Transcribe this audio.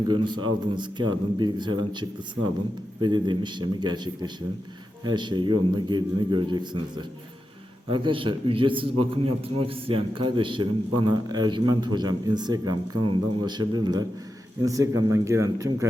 Görüntüsü aldığınız kağıdın bilgisayardan çıktısını alın ve dediğim işlemi gerçekleştirin. Her şey yoluna girdiğini göreceksinizdir. Arkadaşlar, ücretsiz bakım yaptırmak isteyen kardeşlerim bana Ercüment Hocam Instagram kanalından ulaşabilirler. Instagram'dan gelen tüm